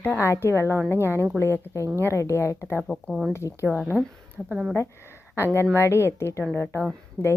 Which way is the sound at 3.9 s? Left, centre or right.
Centre.